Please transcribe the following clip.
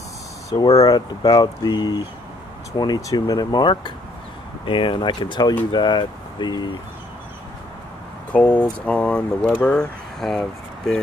So we're at about the 22-minute mark, and I can tell you that the coals on the Weber have